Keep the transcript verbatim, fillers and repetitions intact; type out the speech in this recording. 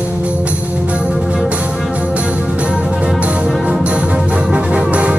(no speech)